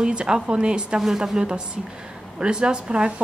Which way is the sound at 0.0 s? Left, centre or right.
Centre.